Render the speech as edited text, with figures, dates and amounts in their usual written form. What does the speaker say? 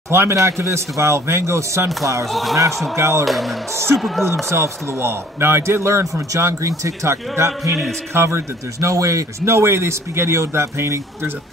Climate activists devour Van Gogh sunflowers at the National Gallery and then superglue themselves to the wall. Now, I did learn from a John Green TikTok that that painting is covered, that there's no way they spaghetti-oed that painting. There's a